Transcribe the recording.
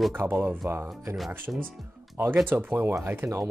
A couple of interactions, I'll get to a point where I can almost